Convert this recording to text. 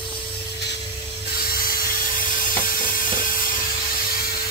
(no speech)